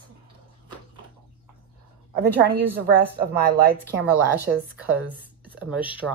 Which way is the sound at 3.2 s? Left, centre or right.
Right.